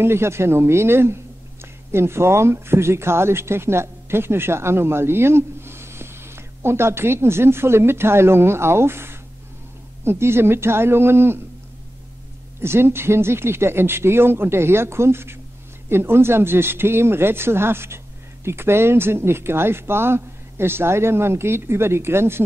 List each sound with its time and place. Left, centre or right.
0.0 s speech: right
12.5 s speech: right